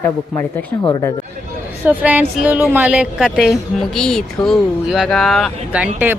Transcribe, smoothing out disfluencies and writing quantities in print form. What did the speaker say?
Book ಮಾಡಿದ ತಕ್ಷಣ ಹೊರಡೋದು. So friends, Lulu ಮಾಲೆ ಕತೆ ಮುಗೀತು. ಇವಾಗ ಗಂಟೆ.